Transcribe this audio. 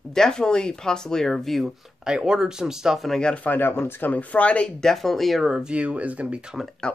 Definitely, possibly a review. I ordered some stuff and I got to find out when it's coming. Friday, definitely a review is going to be coming out.